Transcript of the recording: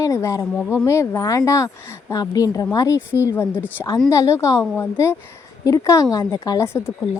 எனக்கு வேறு முகமே வேண்டாம் அப்படின்ற மாதிரி ஃபீல் வந்துடுச்சு. அந்த அளவுக்கு அவங்க வந்து இருக்காங்க அந்த கலசத்துக்குள்ளே.